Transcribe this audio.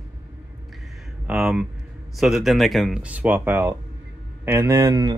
So that then they can swap out. And then